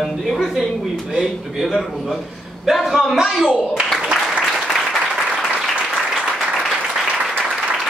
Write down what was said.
And everything we play together. Bertrand Mayo.